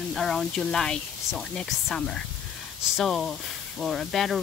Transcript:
Around July, so next summer. So for a better